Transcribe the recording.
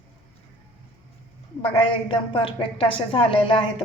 बघा, एकदम परफेक्ट असे झालेले आहेत.